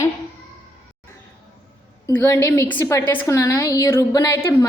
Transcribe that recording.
ఇదిగోండి మిక్సీ పట్టేసుకున్నాను. ఈ రుబ్బునైతే.